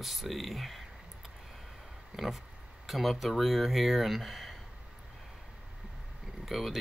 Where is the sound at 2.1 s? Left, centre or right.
Centre.